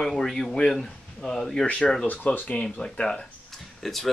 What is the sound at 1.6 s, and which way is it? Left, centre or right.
Speech, left.